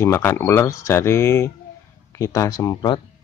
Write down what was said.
Dimakan ular, jadi kita semprot.